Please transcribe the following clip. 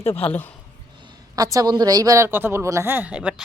তো ভালো। আচ্ছা বন্ধুরা, এইবার আর কথা বলবো না, হ্যাঁ এবার।